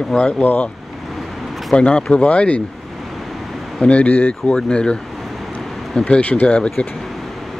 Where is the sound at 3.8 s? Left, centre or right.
Left.